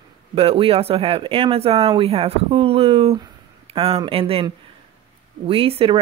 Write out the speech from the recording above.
But we also have Amazon, we have Hulu, and then we sit around.